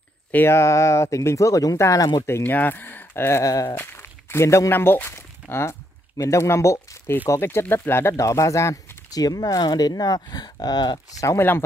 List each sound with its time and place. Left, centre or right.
0.3 s speech: left
2.2 s speech: left
3.4 s speech: left
3.7 s speech: left
9.2 s speech: left